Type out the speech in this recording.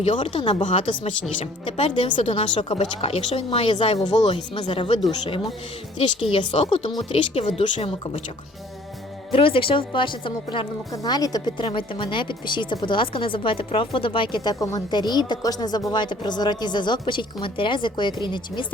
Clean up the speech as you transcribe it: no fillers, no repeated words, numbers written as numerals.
Йогурта набагато смачніше. Тепер дивимося до нашого кабачка. Якщо він має зайву вологість, ми зараз видушуємо. Трішки є соку, тому трішки видушуємо кабачок. Друзі, якщо ви вперше на цьому популярному каналі, то підтримайте мене, підпишіться, будь ласка, не забувайте про вподобайки та коментарі. Також не забувайте про зворотній зв'язок, пишіть в коментарях, з якої країни чи міста.